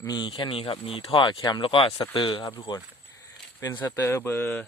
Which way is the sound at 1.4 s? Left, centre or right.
Left.